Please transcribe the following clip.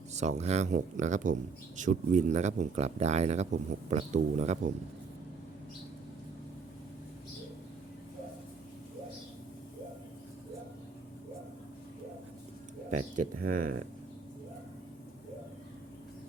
256นะครับผมชุดวินนะครับผมกลับได้นะครับผม6ประตูนะครับผม875